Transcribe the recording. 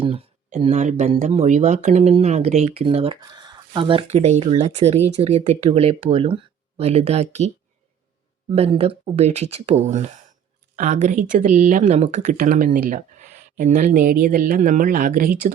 എന്നാൽ ബന്ധം ഒഴിവാക്കണമെന്ന് ആഗ്രഹിക്കുന്നവർ അവർക്കിടയിലുള്ള ചെറിയ ചെറിയ തെറ്റുകളെപ്പോലും വലുതാക്കി ബന്ധം ഉപേക്ഷിച്ച് പോകുന്നു. ആഗ്രഹിച്ചതെല്ലാം നമുക്ക് കിട്ടണമെന്നില്ല. എന്നാൽ നേടിയതെല്ലാം നമ്മൾ ആഗ്രഹിച്ചതു.